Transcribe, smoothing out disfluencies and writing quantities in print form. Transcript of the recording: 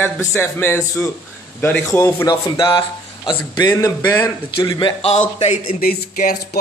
Net besef, mensen, dat ik gewoon vanaf vandaag, als ik binnen ben, dat jullie mij altijd in deze kerstpak.